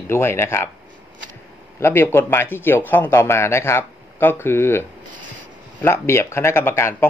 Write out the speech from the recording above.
ด้วยนะครับ ระเบียบกฎหมายที่เกี่ยวข้องต่อมานะครับ ก็คือ ระเบียบคณะกรรมการป้อง